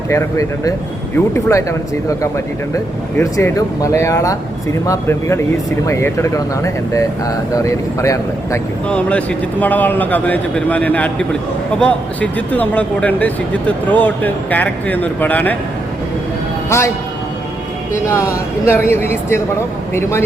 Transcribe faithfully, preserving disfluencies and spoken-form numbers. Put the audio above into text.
Character ചെയ്തിട്ടുണ്ട്. Beautiful ആയിട്ട് അവൻ ചെയ്തു വെക്കാൻ പറ്റിയിട്ടുണ്ട്. തീർച്ചയായിട്ടും മലയാള സിനിമാ പ്രേമികൾ ഈ സിനിമ ഏറ്റെടുക്കണമെന്നാണ് എന്റെ ആ, എന്താ പറയുക, എനിക്ക് പറയാനുള്ളത്. Thank you. നമ്മളെ ഷിജിത്ത് മണവാളനൊക്കെ അഭിനയിച്ച പെരുമാനി തന്നെ അടിപൊളി. അപ്പോൾ ഷിജിത്ത് നമ്മളെ കൂടെ ഉണ്ട്. ഷിജിത്ത് through out character ചെയ്യുന്ന ഒരു പടമാണ്. ഹായ്, പിന്നെ ഇന്ന് ഇറങ്ങി റിലീസ് ചെയ്ത പടം പെരുമാനി.